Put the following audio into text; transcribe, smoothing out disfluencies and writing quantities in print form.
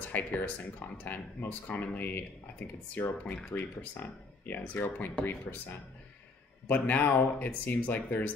hypericin content. Most commonly, I think it's 0.3%. Yeah, 0.3%. But now it seems like there's